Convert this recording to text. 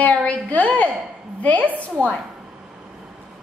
Very good. This one.